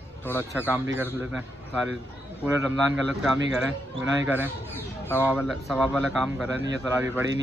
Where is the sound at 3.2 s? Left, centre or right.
Centre.